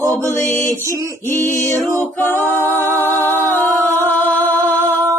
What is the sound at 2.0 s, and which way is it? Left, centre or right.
Singing, left.